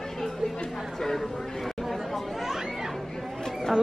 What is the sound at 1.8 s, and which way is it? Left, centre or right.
Chatter, centre.